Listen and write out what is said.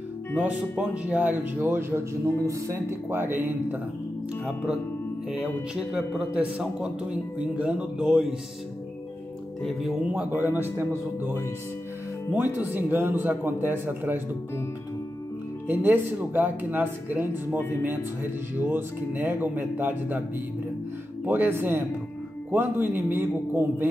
Nosso pão diário de hoje é o de número 140. O título é Proteção contra o Engano 2. Teve um, agora nós temos o 2. Muitos enganos acontecem atrás do púlpito. É nesse lugar que nascem grandes movimentos religiosos que negam metade da Bíblia. Por exemplo, quando o inimigo convence